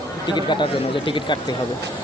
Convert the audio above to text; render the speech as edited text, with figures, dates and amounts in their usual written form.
Ticket কাটার জন্য, যে ticket কাটতে হবে।